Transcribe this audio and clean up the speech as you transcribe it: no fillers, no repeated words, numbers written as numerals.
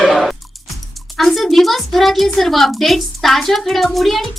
आमचे दिवसभरातले सर्व अपडेट्स, ताज्या घडामोडी आणि